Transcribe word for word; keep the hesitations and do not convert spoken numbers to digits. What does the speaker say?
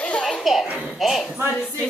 I like that. Thanks.